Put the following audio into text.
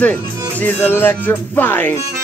She's electrifying.